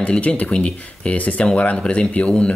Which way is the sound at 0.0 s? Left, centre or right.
Left.